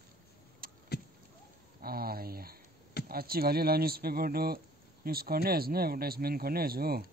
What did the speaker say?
Aiya. Aji kali la newspaper tu news karne ase na advertisement karne ase ho?